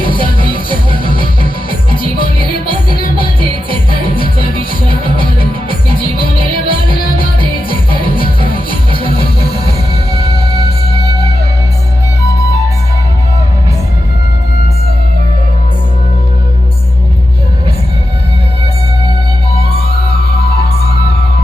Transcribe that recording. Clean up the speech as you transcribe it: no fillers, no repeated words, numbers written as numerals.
যাবি চল, জীবনের বাজনা বাজে যেথায় যাবি চল, জীবনের বাজনা বাজে যেথায় যাবি চল।